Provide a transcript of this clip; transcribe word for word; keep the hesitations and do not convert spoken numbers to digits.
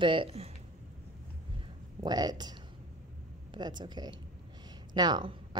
Bit wet, but that's okay. Now,